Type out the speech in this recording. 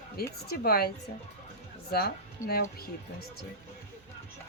Відстібається за необхідності.